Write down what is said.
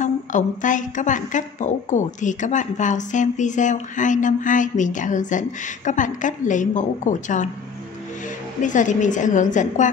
Xong ống tay, các bạn cắt mẫu cổ thì các bạn vào xem video 252 mình đã hướng dẫn các bạn cắt lấy mẫu cổ tròn. Bây giờ thì mình sẽ hướng dẫn qua.